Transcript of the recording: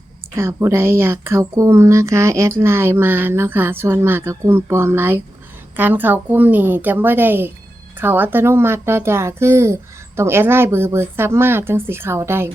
ค่ะ ผู้ใดอยากเข้ากลุ่มนะคะ แอดไลน์มาเนาะค่ะ ส่วนมากก็กลุ่มปลอมหลาย การเข้ากลุ่มนี่จะบ่ได้เข้าอัตโนมัติเนาะจ้า คือต้องแอดไลน์เบอร์เบิกทรัพย์มาจั่งสิเข้าได้